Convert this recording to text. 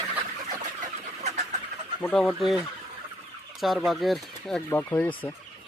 মোটামুটি 4 ভাগের 1 ভাগ হয়ে গেছে।